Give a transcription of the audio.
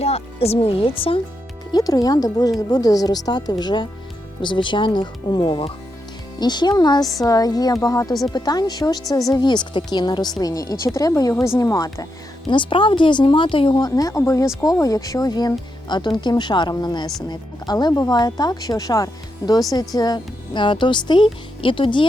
Змиється, і троянда буде зростати вже в звичайних умовах. І ще в нас є багато запитань, що ж це за віск такий на рослині і чи треба його знімати. Насправді знімати його не обов'язково, якщо він тонким шаром нанесений. Так? Але буває так, що шар досить товстий, і тоді